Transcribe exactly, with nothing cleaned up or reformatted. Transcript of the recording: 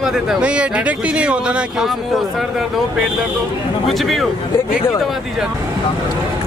देता है। नहीं, ये डिटेक्ट ही नहीं होता ना कि हो, सर दर्द हो, पेट दर्द हो, कुछ भी हो, एक ही दवा दी जाती है।